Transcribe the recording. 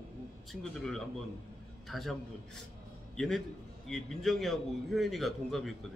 친구들을 한번 다시 한번 얘네들 이게 민정이하고 효연이가 동갑이었거든.